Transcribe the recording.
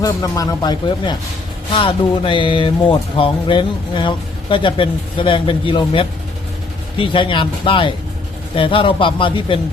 พิ่มน้ำมันเข้าไปปุ๊บเนี่ย ถ้าดูในโหมดของ range นะครับ ก็จะเป็นแสดงเป็นกิโลเมตร ที่ใช้งานได้ แต่ถ้าเราปรับมาที่เป็น